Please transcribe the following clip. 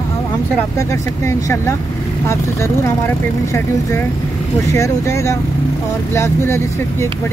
हमसे राब्ता कर सकते हैं। इंशाल्लाह आपसे ज़रूर हमारा पेमेंट शेड्यूल जो है वो शेयर हो जाएगा। और Glasgow real estate की एक बड़ी